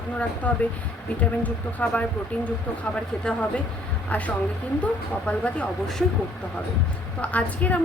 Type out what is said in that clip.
রাখতে হবে, ভিটামিনযুক্ত খাবার, প্রোটিনযুক্ত খাবার খেতে হবে, আর সঙ্গে কিন্তু কপালভাতি অবশ্যই করতে হবে। তো আজকের।